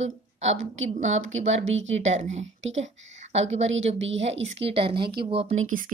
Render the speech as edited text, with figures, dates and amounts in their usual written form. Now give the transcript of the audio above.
अब की बार बी की टर्न है, ठीक है। अब की बार ये जो बी है इसकी टर्न है कि वो अपने किसके